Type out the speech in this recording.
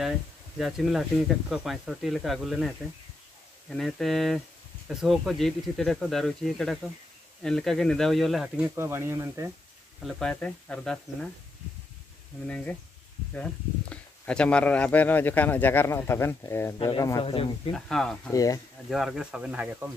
Ja chimile hating ked kowa 500 ti leka agu lena ete. Enete esu ho ko jid ichi teda ko, daru ichi keda ko. En leka ge nida uyo le hating kowa baniya mente ale paete ardas mena. Niminang ge. Johar. Acha, mar aben joka no jagar no taben, Deoga Mahato. हाँ, हाँ। Johar ge saben hage ko.